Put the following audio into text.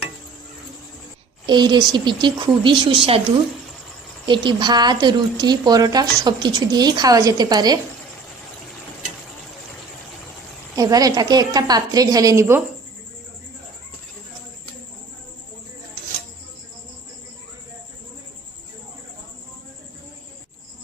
এই রেসিপিটি খুবই সুস্বাদু। এটি ভাত, রুটি, পরোটা সব কিছু দিয়েই খাওয়া যেতে পারে। এবার এটাকে একটা পাত্রে ঢেলে নিব।